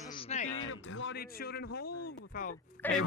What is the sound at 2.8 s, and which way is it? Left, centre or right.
Speech, centre.